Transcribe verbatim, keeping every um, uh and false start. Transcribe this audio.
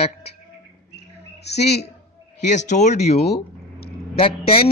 See, he has told you that ten.